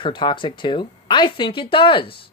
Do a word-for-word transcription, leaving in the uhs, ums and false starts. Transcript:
Her toxic too? I think it does.